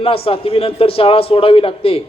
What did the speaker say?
सातवीनंतर शाळा सोडावी लागते.